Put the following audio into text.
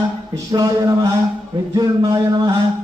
విశ్వాయ నమః, విద్యున్మాయ నమః.